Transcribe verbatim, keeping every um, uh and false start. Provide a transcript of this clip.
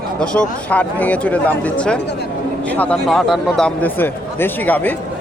দর্শক, ষাট ভেঙে চুরে দাম দিচ্ছে, সাতান্ন আটান্ন দাম দিচ্ছে দেশি গাভি।